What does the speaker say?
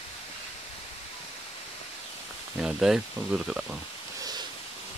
Yeah, Dave, have a good look at that one.